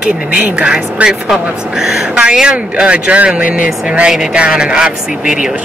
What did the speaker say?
Getting the name, guys. Great Falls. I am journaling this and writing it down, and obviously video.